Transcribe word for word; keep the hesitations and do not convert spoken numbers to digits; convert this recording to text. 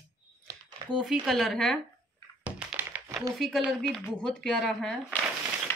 Coffee colour है, coffee colour भी बहुत प्यारा है।